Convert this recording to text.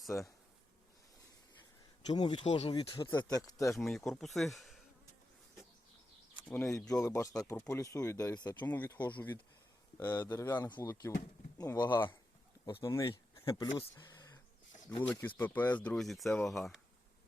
Все. Чому відходжу від. Оце так теж мої корпуси. Вони і бджоли, бачите, так прополісують, да і все. Чому відходжу від дерев'яних вуликів? Ну, вага. Основний плюс вуликів з ППС, друзі, це вага.